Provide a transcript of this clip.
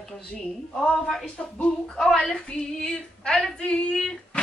Kan zien. Oh, waar is dat boek? Oh, hij ligt hier. Hij ligt hier.